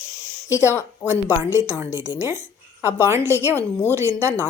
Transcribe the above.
ಈಗ ಒಂದು ಬಾಣಲಿ ತೊಗೊಂಡಿದ್ದೀನಿ. ಆ ಬಾಣಲಿಗೆ ಒಂದು 3ರಿಂದ 4.